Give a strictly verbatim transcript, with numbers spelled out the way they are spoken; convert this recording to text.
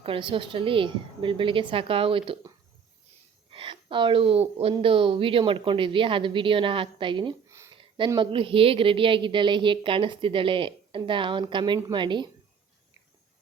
ಕಳಿಸೋಷ್ಟರಲ್ಲಿ ಬೆಳ ಬೆಳಗ್ಗೆ ಸಾಕಾಗೋಯ್ತು. ಅವಳು ಒಂದು ವೀಡಿಯೋ ಮಾಡ್ಕೊಂಡಿದ್ವಿ, ಅದು ವೀಡಿಯೋನ ಹಾಕ್ತಾಯಿದ್ದೀನಿ. ನನ್ನ ಮಗಳು ಹೇಗೆ ರೆಡಿಯಾಗಿದ್ದಾಳೆ, ಹೇಗೆ ಕಾಣಿಸ್ತಿದ್ದಾಳೆ ಅಂತ ಒಂದು ಕಮೆಂಟ್ ಮಾಡಿ.